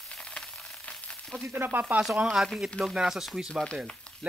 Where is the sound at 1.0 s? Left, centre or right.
Centre.